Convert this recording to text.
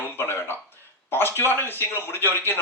Down பண்ண வேண்டாம். பாசிட்டிவான விஷயங்களை முடிஞ்ச வரைக்கும்.